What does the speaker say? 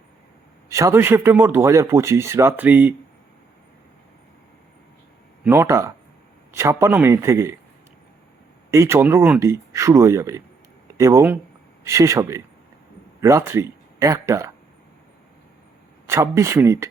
7ই September 2025 রাত্রি 9টা 56 minute থেকে এই চন্দ্রগ্রহণটি শুরু হয়ে যাবে এবং শেষ হবে রাত্রি 1টা 26 মিনিট।